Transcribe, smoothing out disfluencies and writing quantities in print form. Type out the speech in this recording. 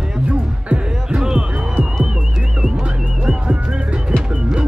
You and you. I'ma get the money. Get the loot.